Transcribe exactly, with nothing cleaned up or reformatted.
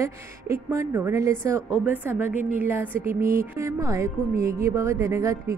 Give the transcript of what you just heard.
ඉක්මන් නොවන ලෙස ඔබ සැමගෙන් ඉල්ලා සිටිමි. ඕනෑම අයෙකු මියගිය බව දැනගත්.